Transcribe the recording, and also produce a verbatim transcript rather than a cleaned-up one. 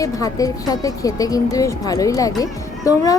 ভাতের সাথে খেতে কিন্তু বেশ ভালোই লাগে। তোমরাও।